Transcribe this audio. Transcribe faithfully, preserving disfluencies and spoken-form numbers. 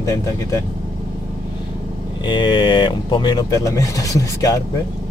Contenta anche te. E un po' meno per la merda sulle scarpe.